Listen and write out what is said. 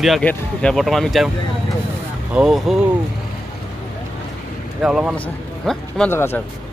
India gate, এতিয়া বৰ্তমান আমি যাওঁ। হৌ হৌ, এতিয়া অলপমান আছে। হা, কিমান জেগা আছে?